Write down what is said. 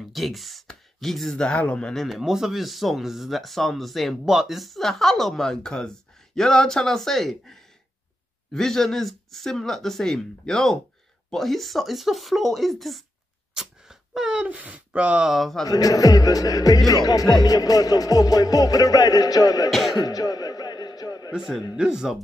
Giggs. Giggs is the Hollow Man, innit? Most of his songs that sound the same, but it's the Hollow Man, cuz. You know what I'm trying to say? Vision is similar, the same, you know? But his song, it's the flow is just, man, bruh. You can't fuck me in person. 4.4 for the riders, German. Listen, this is a